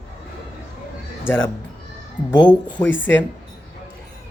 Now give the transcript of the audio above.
যারা বউ হইছেন।